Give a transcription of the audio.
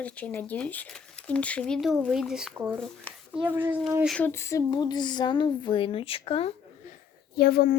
Речей. Надіюсь, інше відео вийде скоро. Я вже знаю, що це буде за новиночка. Я вам